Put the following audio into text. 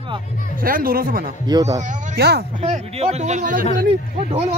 शयान दोनों से बना। ये उतार। क्या? वीडियो। ढोल वाला।